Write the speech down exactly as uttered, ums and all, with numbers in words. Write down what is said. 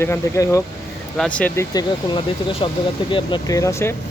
যেখান থেকেই হোক, রাজশাহীর দিক থেকে, খুলনার দিক থেকে, সব জায়গা থেকে আপনার ট্রেন আসে।